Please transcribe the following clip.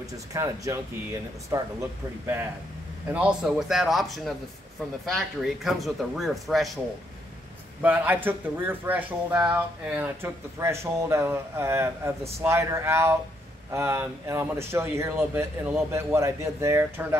Which is kind of junky, and it was starting to look pretty bad. And also with that option from the factory, it comes with a rear threshold. But I took the rear threshold out, and I took the threshold of the slider out, and I'm going to show you here in a little bit what I did there. It turned